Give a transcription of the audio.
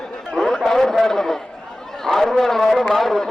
ஒரு டவர் சேரணும். அருமையான மாடு, மாடு.